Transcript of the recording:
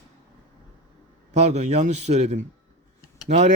Pardon, yanlış söyledim.